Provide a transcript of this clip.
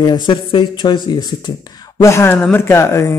Survey, choice iyo setting. Waxaana markaa.